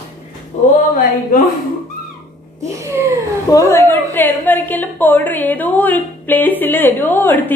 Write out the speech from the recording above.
Oh my God, oh my God, ടെർമറിക്കെല്ലാം powder ഏതോ ഒരു പ്ലേസിൽ ഏതോ എടുത്ത്.